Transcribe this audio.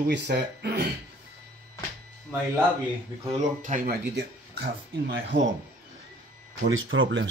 With my lovely, because a long time I didn't have in my home police problems.